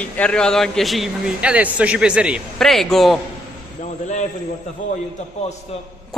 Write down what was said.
È arrivato anche Jimmy. E adesso ci peseremo. Prego. Abbiamo telefoni, portafogli, tutto a posto.